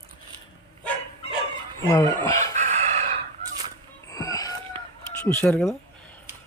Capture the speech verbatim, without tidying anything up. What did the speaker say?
చూశారు కదా.